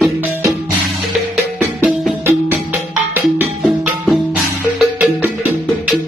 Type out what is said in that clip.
(no speech)